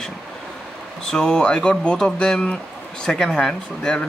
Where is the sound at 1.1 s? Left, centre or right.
Centre.